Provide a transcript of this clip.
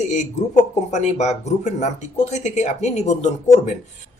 এই group of company বা গ্রুপের নামটি কোথায় থেকে আপনি নিবন্ধন করবেন।